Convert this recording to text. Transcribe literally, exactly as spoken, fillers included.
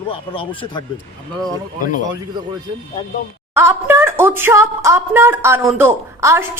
আপনারা অবশ্যই থাকবেন। আপনারা অনেক অনেক সহযোগিতা করেছেন। একদম। আপনার উৎসব, আপনার আনন্দ আসছে।